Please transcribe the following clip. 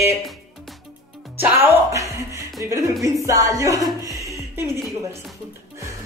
Ciao! Riprendo il guinzaglio e mi dirigo verso la fontana.